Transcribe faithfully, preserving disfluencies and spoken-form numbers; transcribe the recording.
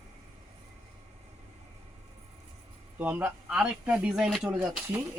তো আমরা আরেকটা ডিজাইনে চলে যাচ্ছি।